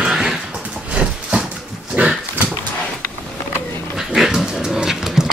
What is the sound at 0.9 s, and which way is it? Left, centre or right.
Horse, right.